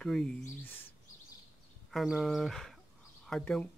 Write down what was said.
Degrees, and I don't